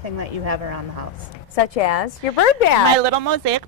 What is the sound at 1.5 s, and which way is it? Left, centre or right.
A woman's voice, left.